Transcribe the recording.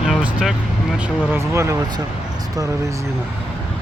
А ось так начала разваливаться стара резина.